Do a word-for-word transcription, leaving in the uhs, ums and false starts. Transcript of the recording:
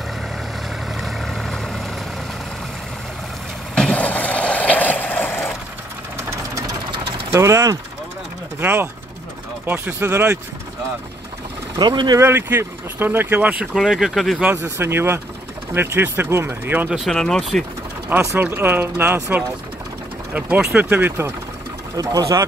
Dobar dan. Dobar dan. Zdravo. Pošli ste da radite? Da. Problem je veliki što neke vaše kolege kad izlaze sa njiva ne čiste gume i onda se nanosi asfalt na asfalt. Jel poštujete vi to? Po zakonu?